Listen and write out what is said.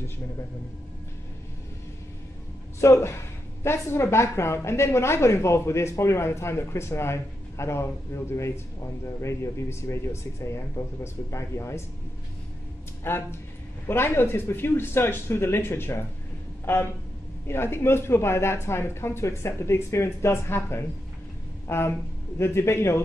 So that's the sort of background. And then when I got involved with this, probably around the time that Chris and I had our little debate on the radio, BBC Radio at 6 a.m., both of us with baggy eyes. What I noticed, if you search through the literature, I think most people by that time had come to accept that the experience does happen. The debate,